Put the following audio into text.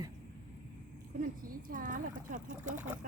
คนนั้นขี้ช้าแล้วก็ชอบทับตัวเขา